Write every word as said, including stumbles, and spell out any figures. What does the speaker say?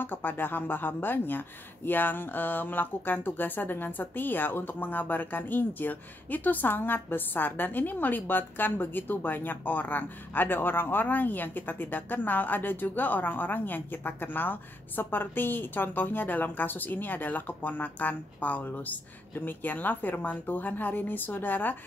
Kepada hamba-hambanya yang e, melakukan tugasnya dengan setia untuk mengabarkan Injil itu sangat besar dan ini melibatkan begitu banyak orang. Ada orang-orang yang kita tidak kenal, ada juga orang-orang yang kita kenal, seperti contohnya dalam kasus ini adalah keponakan Paulus. Demikianlah firman Tuhan hari ini, saudara.